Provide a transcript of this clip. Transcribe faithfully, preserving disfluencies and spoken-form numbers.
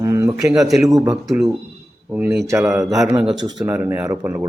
ముఖ్యంగా తెలుగు భక్తులు చాలా దారుణంగా చూస్తున్నారనే ఆరోపణలు కూడా.